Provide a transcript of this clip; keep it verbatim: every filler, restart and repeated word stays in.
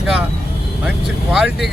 మంచి క్వాలిటీ.